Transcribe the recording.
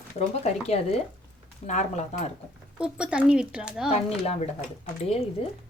ரொம்ப கரிக்காது, நார்மலாக தான் இருக்கும். உப்பு தண்ணி விட்டுறாதா? தண்ணிலாம் விடாது. அப்படியே இது.